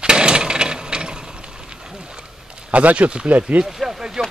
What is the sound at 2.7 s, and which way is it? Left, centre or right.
Speech, right.